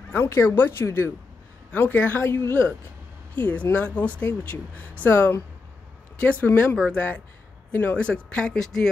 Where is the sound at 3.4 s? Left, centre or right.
Centre.